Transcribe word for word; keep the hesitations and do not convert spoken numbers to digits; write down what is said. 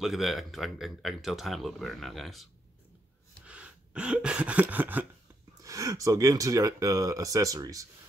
Look at that. I can, I can, I can tell time a little bit better now, guys. So getting to the uh, accessories.